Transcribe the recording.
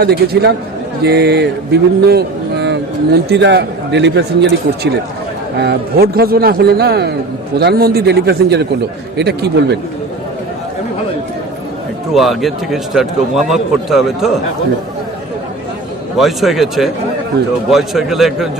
দেখেছিলাম যে বিভিন্ন মন্ত্রীরা ডেলি প্যাসেঞ্জারই করছিলেন, ভোট ঘোষণা হলো না, প্রধানমন্ত্রী ডেলি প্যাসেঞ্জারে করলো, এটা কি বলবেন? একটু আগে থেকে স্টার্ট করে ওয়ার্ম আপ করতে হবে তো, বয়স হয়ে গেছে তো, বয়স হয়ে গেলে একটু।